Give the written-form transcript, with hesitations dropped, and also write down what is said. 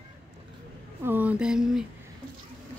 Oh, दामी।